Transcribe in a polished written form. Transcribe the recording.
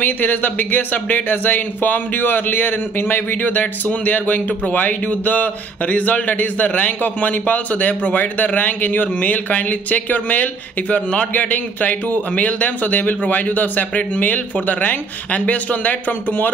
Here is the biggest update. As I informed you earlier in my video that soon they are going to provide you the result, that is the rank of Manipal. So they have provided the rank in your mail. Kindly check your mail. If you are not getting, try to mail them. So they will provide you the separate mail for the rank, and based on that, from tomorrow